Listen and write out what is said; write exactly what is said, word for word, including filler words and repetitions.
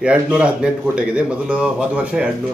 ಎರಡು ನೂರ ಹದಿನೆಂಟು ಕೋಟಿ ಆಗಿದೆ. ಮೊದಲು ಹೋದ ವರ್ಷ ಎರಡು ನೂರ.